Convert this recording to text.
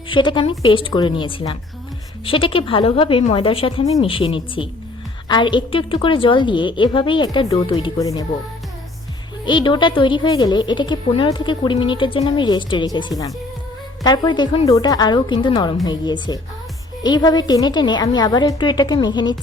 সেটাকে আমি পেস্ট করে নিয়েছিলাম। সেটাকে ভালোভাবে ময়দার সাথে আমি মিশিয়ে নিচ্ছি আর একটু একটু করে জল দিয়ে এভাবেই একটা ডো তৈরি করে নেব। এই ডোটা তৈরি হয়ে গেলে এটাকে 15 থেকে 20 মিনিটের জন্য আমি রেস্টে রেখেছিলাম। তারপর দেখুন ডোটা আরও কিন্তু নরম হয়ে গিয়েছে। এইভাবে টেনে টেনে আমি আবারও একটু এটাকে মেখে নিচ্ছি।